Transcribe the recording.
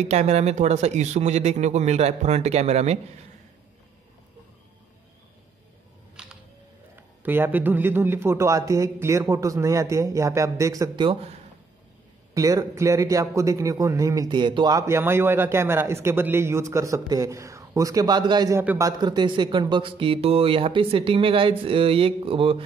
Camera में थोड़ा सा इशू मुझे देखने को मिल रहा है फ्रंट कैमरा में। तो यहाँ पे धुंधली धुंधली फोटो आती है, क्लियर फोटोज नहीं आती है। यहाँ पे आप देख सकते हो क्लियरिटी आपको देखने को नहीं मिलती है। तो आप MIUI का कैमरा इसके बदले यूज कर सकते हैं। उसके बाद गाइज यहाँ पे बात करते हैं सेकंड बॉक्स की। तो यहाँ पे सेटिंग में गाइज ये